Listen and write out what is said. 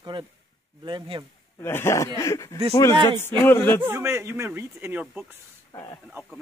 Correct. Blame him. Who will judge? Who will judge? You may read in your books and upcoming.